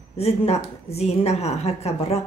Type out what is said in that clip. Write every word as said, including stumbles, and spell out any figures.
زدنا زيناها هكا براق.